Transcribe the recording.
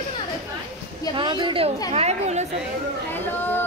हाँ, वीडियो। हाय बोलो सब। हेलो।